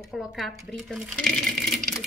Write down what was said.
Vou colocar a brita no fundo do